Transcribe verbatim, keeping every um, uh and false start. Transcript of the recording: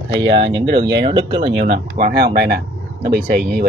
Thì uh, những cái đường dây nó đứt rất là nhiều nè, các bạn thấy không, đây nè, nó bị xì như vậy.